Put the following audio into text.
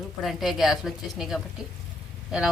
ఇప్పుడంటే గ్యాస్లు వచ్చేసినాయి కాబట్టి ఎలా.